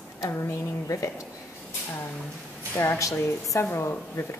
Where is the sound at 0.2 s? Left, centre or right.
Left.